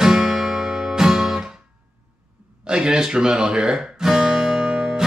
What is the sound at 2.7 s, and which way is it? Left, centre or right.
Guitar, right.